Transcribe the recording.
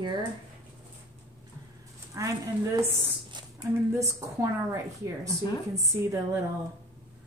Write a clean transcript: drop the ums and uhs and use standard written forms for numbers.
Here, I'm in this corner right here, so you can see the little.